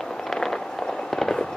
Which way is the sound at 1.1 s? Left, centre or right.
Centre.